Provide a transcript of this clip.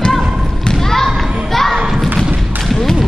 Ooh.